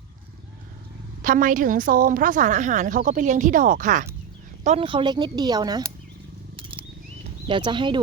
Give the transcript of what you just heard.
ทำไมถึงโทรมเพราะสารอาหารเขาก็ไปเลี้ยงที่ดอกค่ะ ต้นเขาเล็กนิดเดียวนะ เดี๋ยวจะให้ดู